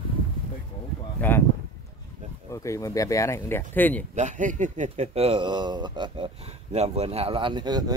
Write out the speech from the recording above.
Cây cổ quá. À. Ôi, cây mà bé bé này cũng đẹp thế nhỉ. Đấy. Nhà vườn Hạ Loan.